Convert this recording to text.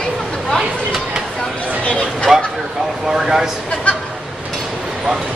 Broccoli or cauliflower, guys? Broccoli.